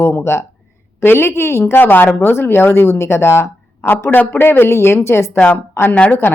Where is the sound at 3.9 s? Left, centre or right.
Left.